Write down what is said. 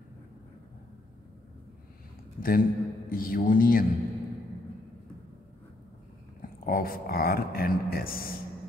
Then union of R and S.